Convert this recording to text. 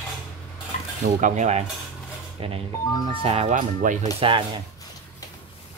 Nuôi công nha các bạn. Cái này nó xa quá mình quay hơi xa nha.